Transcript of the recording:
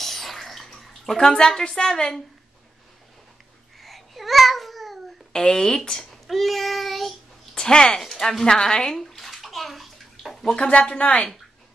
What comes after 7? 8. 9. 10. I'm 9. What comes after 9?